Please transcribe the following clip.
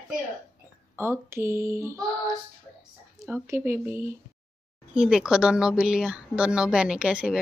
फिर। ओके। बस थोड़ा सा। Okay baby. ये देखो दोनों बिल्लियाँ, दोनों बहनें कैसे बैठी।